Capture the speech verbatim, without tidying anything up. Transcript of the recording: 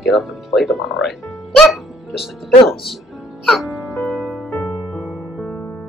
Get up and play tomorrow, right? Yep. Just like the Bills. Yeah.